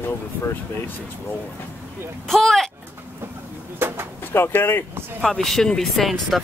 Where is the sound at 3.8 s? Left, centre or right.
Right.